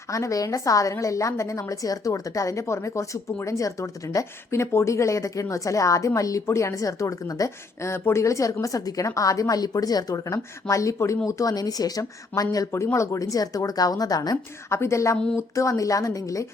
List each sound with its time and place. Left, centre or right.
0.1 s a woman's voice: left
12.7 s a woman's voice: left
14.7 s a woman's voice: left